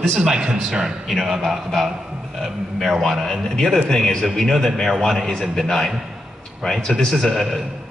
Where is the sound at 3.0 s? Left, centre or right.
Centre.